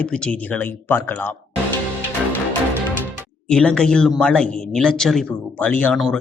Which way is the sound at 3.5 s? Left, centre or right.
Centre.